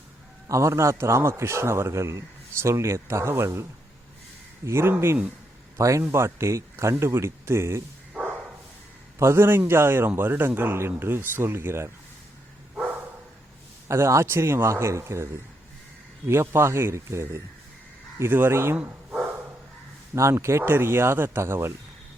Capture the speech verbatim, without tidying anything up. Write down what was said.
அமர்நாத் ராமகிருஷ்ணன் அவர்கள் சொல்லிய தகவல், இரும்பின் பயன்பாட்டை கண்டுபிடித்து பதினைஞ்சாயிரம் வருடங்கள் என்று சொல்கிறார். அது ஆச்சரியமாக இருக்கிறது, வியப்பாக இருக்கிறது. இதுவரையும் நான் கேட்டறியாத தகவல்.